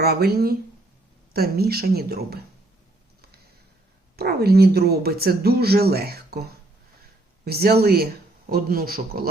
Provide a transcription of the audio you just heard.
Правильні та мішані дроби. Правильні дроби – це дуже легко. Взяли одну шоколадку.